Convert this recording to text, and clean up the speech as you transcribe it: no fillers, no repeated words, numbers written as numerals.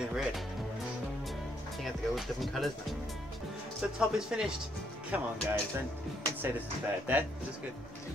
And red. I think I have to go with different colors now. The top is finished. Come on guys, don't say this is bad. Dad, is this good?